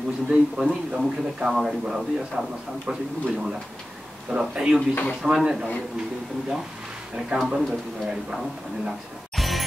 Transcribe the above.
बुझ्दै पनि र मुख्यतः काम अगाडि बढाउँदै असार मसान्तपछि पनि बुझौँला, तर यो बिचमा सामान्य ढङ्गले बुझ्दै पनि जाउँ र काम पनि गतिमा अगाडि बढाउँ भन्ने लाग्छ।